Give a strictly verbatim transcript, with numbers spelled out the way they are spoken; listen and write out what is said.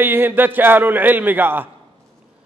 Yihiin dadka ahlulcilmiga ah.